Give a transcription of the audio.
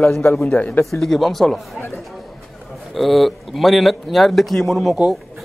Village Ngalgou Ndiaye def fi liggéey bu am solo. Ma ni nag ñaari dëkk yi mënuma ko.